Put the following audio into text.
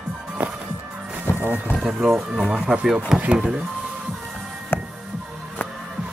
Vamos a hacerlo lo más rápido posible.